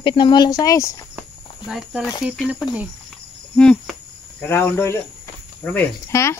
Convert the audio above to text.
Pit na mo alas 6. Balik to alas 7 na po ni. Karaon do ila. Ano ba yun? Ha?